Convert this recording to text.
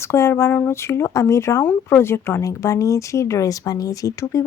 Square বানানো ছিল। আমি রাউন্ড প্রজেক্ট অনেক বানিয়েছি, ড্রেস বানিয়েছি, টুপি।